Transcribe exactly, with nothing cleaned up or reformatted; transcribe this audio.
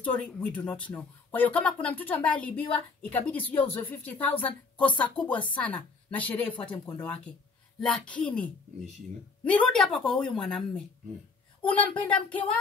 Story we do not know. Kwa hiyo kama kuna mtoto ambaye aliibiwa ikabidi sijui auzwe fifty thousand, kosa kubwa sana na sheria ifuate mkondo wake. Lakini Ni shina. Nirudi hapa kwa huyu mwanamme. Mm. Unampenda mke wako.